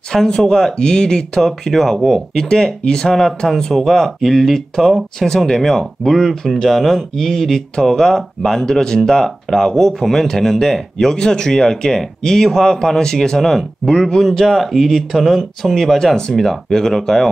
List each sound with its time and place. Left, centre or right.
0.1 s speech: centre
1.4 s speech: centre